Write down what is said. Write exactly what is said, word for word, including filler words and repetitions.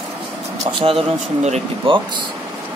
অসাধারণ সুন্দর একটি বক্স।